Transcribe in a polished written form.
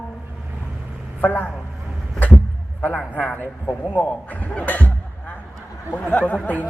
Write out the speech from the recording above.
ฝรั่ง ฝรั่งห่าเลย ผมก็งอก มึงอีกตัวส้นตีน